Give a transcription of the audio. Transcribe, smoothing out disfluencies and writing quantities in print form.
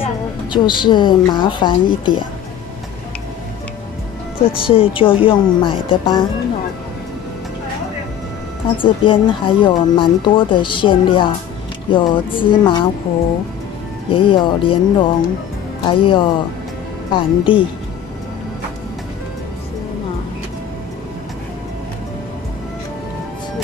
就是麻烦一点。这次就用买的吧。它这边还有蛮多的馅料，有芝麻糊，也有莲蓉，还有板栗。芝麻。